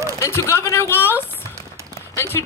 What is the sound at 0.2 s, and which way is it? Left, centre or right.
Speech, left.